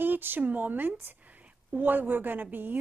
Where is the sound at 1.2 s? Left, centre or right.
Right.